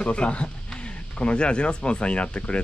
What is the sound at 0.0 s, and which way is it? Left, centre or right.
Speech, left.